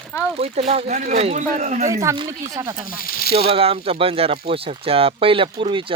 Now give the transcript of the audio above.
कोई तर लागत नाही. तो बघा आमचा बंजारा पोशाखच्या पहिल्या पूर्वीच्या.